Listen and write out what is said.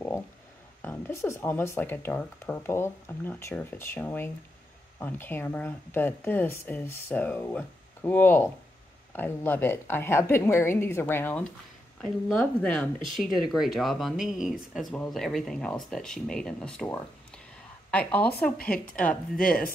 Cool. This is almost like a dark purple. I'm not sure if it's showing on camera, but this is so cool. I love it. I have been wearing these around. I love them. She did a great job on these, as well as everything else that she made in the store. I also picked up this.